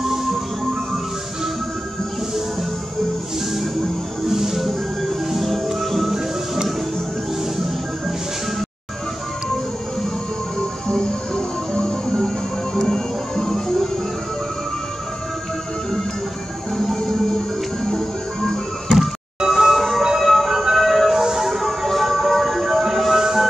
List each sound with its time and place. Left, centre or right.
0.0 s music: centre
4.3 s music: centre
10.9 s music: left
16.7 s music: centre
18.9 s a sound: centre
20.2 s music: centre
20.7 s a sound: centre
21.1 s a sound: centre
21.5 s music: centre
22.4 s music: centre